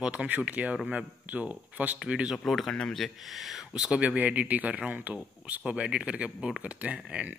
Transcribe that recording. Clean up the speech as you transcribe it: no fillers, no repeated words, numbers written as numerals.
बहुत कम शूट किया है और मैं जो first videos upload करना है मुझे उसको भी अभी एडिट ही कर रहा हूँ, तो उसको अब एडिट करके अपलोड करते हैं। एंड।